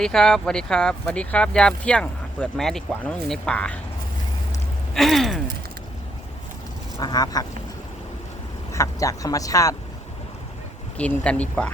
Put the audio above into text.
ดีครับสวัสดีครับสวัสดีครับ ยามเที่ยงเปิดแมสดีกว่าน้องอยู่ในป่า มาหาผัก ผักจากธรรมชาติ กินกันดีกว่า